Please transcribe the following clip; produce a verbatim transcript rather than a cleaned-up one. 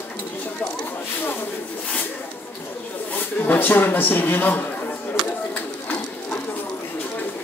Боксеры на середину.